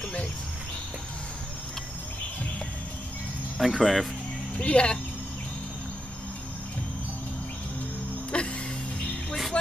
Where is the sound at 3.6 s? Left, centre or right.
Centre.